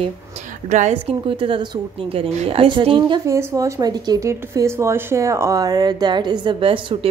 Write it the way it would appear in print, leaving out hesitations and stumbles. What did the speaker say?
Dry skin को इतना ज़्यादा सूट नहीं करेंगे। अच्छा, मिस्टीन का face wash medicated face wash है और that is the best.